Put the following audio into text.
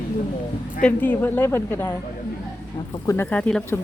เต็มที่เพิ่นเลยเพิ่นก็ได้ ขอบคุณนะคะที่รับชม